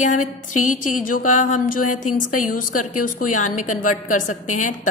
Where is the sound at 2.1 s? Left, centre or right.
Left.